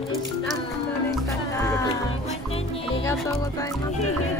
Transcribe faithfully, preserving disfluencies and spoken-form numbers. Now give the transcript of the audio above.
あ、そうでしたか。ありがとうございます。